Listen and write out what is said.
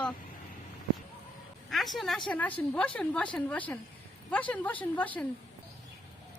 আসেন আসেন আসেন, বসেন বসেন বসেন বসেন বসেন বসেন।